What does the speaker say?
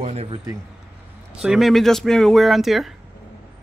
And everything. So you mean me just maybe wear and tear?